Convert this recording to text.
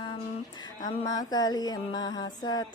Amma Kali Mahasati.